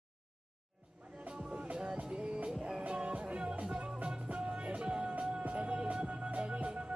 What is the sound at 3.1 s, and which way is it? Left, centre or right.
Music, right.